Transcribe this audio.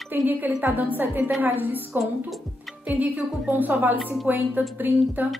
Tem dia que ele tá dando R$ 70 de desconto. Tem dia que o cupom só vale 50, 30.